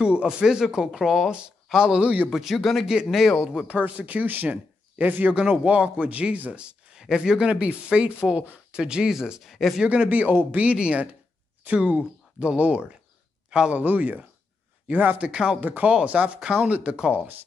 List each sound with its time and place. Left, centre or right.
0.0 s speech: right; by 1.3 s centre
1.7 s speech: centre
2.0 s speech: right
2.2 s speech: centre
3.6 s speech: right
7.0 s speech: centre
9.5 s speech: centre
10.0 s speech: right
13.7 s speech: right; by 15.6 s centre
15.6 s speech: right
16.9 s speech: centre